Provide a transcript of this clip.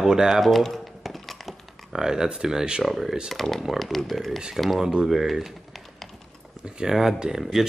Dabble, dabble. All right, that's too many strawberries. I want more blueberries. Come on, blueberries. God damn it. Get